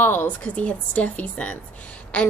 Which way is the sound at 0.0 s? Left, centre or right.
Left.